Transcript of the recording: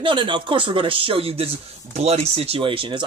No, no, no, of course we're going to show you this bloody situation.